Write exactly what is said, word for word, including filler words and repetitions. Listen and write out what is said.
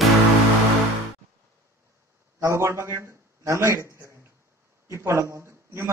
நவகோள் மகிழ்ந்து நன்மை அளித்திட வேண்டும். இப்போ நம்ம வந்து.